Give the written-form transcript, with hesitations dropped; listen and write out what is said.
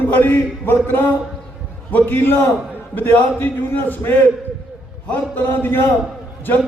واڑی ورکراں، وکیلاں، ودیارتھی یونین سمیت ہر طرح دیاں۔